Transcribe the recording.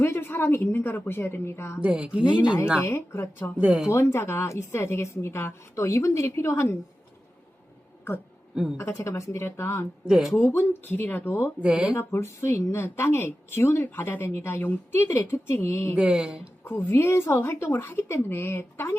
구해줄 사람이 있는가를 보셔야 됩니다. 네. 분명히 귀인이 있나? 나에게 그렇죠. 네. 구원자가 있어야 되겠습니다. 또 이분들이 필요한 것, 아까 제가 말씀드렸던 네. 좁은 길이라도 네. 내가 볼 수 있는 땅의 기운을 받아야 됩니다. 용띠들의 특징이 네. 그 위에서 활동을 하기 때문에 땅에